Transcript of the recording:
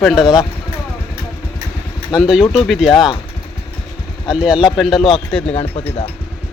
ಪೆಂಡದಲ್ಲ ನಂದು ಯೂಟ್ಯೂಬ್ ಇದೆಯಾ? ಅಲ್ಲಿ ಎಲ್ಲ ಪೆಂಡಲ್ಲು ಹಾಕ್ತಿದ್ನಿ ಗಣಪತಿದ.